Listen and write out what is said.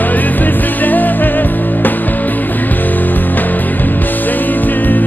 Is this today? Changing.